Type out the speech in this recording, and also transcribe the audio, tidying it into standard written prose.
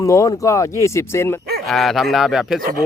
โน้นก็ 20 เซนทำนาแบบเพชรบู